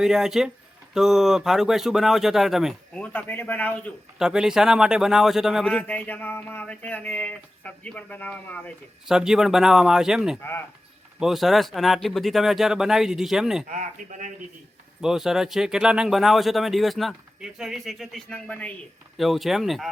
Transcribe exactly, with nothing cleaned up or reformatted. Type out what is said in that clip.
રહ્યા છે. તો ફારૂકભાઈ, શું બનાવો છો અત્યારે તમે? હું તપેલી બનાવું છું. તપેલી શાના માટે બનાવો છો તમે બધી? આમાં દહીં જમાવવામાં આવે છે અને સબ્જી પણ બનાવવામાં આવે છે. સબ્જી પણ બનાવવામાં આવે છે એમ ને? હા. બહુ સરસ. અને આટલી બધી તમે અત્યારે બનાવી દીધી છે એમ ને? હા, આટલી બનાવી દીધી. બહુ સરસ છે. કેટલા નંગ બનાવો છો તમે દિવસના? એકસો વીસ, એકસો ત્રીસ નંગ બનાવીએ. એવું છે એમ ને?